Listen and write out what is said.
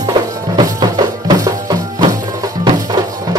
(no speech)